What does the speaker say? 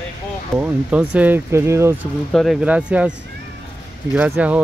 Entonces, queridos suscriptores, gracias. Y gracias.